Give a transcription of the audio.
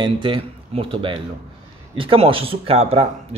Molto bello. Il camoscio su capra.